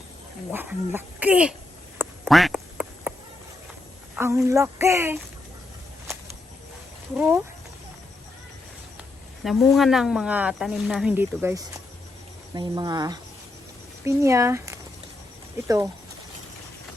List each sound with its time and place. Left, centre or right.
0.5 s speech: centre
2.0 s quack: centre
4.1 s a woman's voice: centre
7.2 s speech: centre
9.4 s a woman's voice: centre